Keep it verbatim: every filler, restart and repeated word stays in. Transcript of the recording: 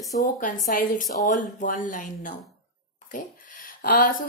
So concise, it's all one line now. Okay. Uh, so.